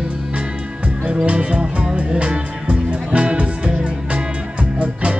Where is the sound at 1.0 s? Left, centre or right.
Right.